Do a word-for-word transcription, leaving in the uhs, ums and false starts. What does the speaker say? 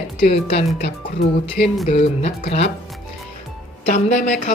เจอกันกับครูเช่นเดิมนะครับ จำได้ไหมครับ?